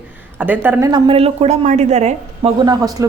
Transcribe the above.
ಅದೇ ಥರನೇ ನಮ್ಮನೇಲೂ ಕೂಡ ಮಾಡಿದ್ದಾರೆ. ಮಗುನ ಹೊಸಲು.